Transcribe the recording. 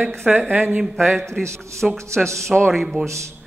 Neque enim Petri successoribus.